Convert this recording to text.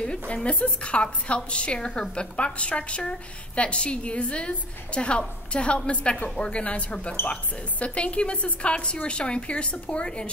And Mrs. Cox helped share her book box structure that she uses to help Miss Becker organize her book boxes. So thank you, Mrs. Cox. You were showing peer support and